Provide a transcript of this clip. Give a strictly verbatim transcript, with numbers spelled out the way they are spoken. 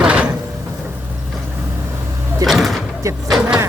เจ็ดเจ็ดแสนห้า